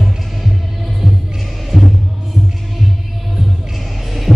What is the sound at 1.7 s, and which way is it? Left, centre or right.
Music, centre.